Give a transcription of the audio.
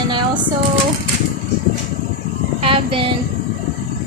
And I also haven't